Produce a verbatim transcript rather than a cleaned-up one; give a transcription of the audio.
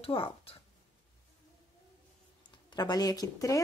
Alto. Trabalhei aqui três.